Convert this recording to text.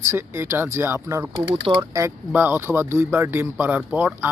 এটা যে আপনার কবুতর এক বা অথবা দুইবার ডিম পাড়ার পর।